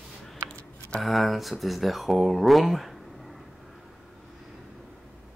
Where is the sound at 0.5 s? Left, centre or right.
Centre.